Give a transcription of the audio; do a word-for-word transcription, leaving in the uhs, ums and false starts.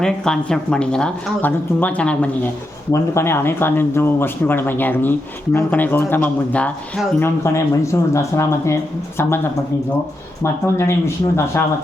Concept ಮಾಡಿದ್ದೀರ, ಅದು ತುಂಬ ಚೆನ್ನಾಗಿ ಬಂದಿದೆ. ಒಂದು ಕಡೆ ಹಳೆ ಕಾಲದ್ದು ವಸ್ತುಗಳ ಬಗ್ಗೆ ಆಗಲಿ, ಇನ್ನೊಂದು ಕಡೆ ಗೌತಮ ಬುದ್ಧ, ಇನ್ನೊಂದು ಕಡೆ ಮೈಸೂರು ದಸರಾ ಮತ್ತು ಸಂಬಂಧಪಟ್ಟಿದ್ದು, ಮತ್ತೊಂದೆಡೆ ವಿಷ್ಣು ದಶಾವತಾರ.